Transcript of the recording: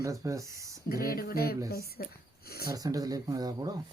Plus grade కూడా ఏ plus. Percentage లేకుండా అప్పుడు.